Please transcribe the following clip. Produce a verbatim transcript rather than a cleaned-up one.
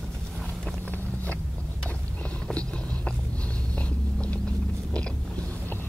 (no speech)